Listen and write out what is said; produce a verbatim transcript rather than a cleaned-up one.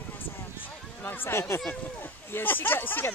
Nice abs. Nice abs. Yeah, she got she got.